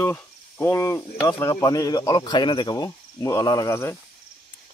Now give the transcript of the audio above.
Kol ghas laga pani etu olop khai kena dekhabo. Moi ola laga ase.